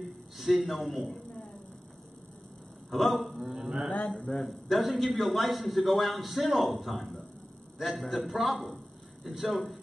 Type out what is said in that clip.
Sin no more. Hello? Amen. Amen. Doesn't give you a license to go out and sin all the time, though. That's the problem. And so